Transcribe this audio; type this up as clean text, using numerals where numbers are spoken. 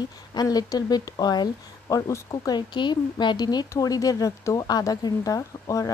and little bit oil, और उसको करके मैरिनेट थोड़ी देर रख दो, आधा घंटा। और।